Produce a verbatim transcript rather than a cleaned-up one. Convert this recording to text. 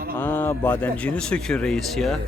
Aa, bademciğini söküyor reis ya.